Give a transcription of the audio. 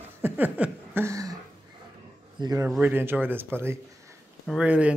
You're going to really enjoy this, buddy. Really.